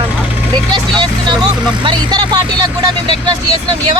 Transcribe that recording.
Request చేస్తున్నాము. మరి ఇతర పార్టీలకు కూడా మేము రిక్వెస్ట్ చేస్తున్నాం. ఎవరు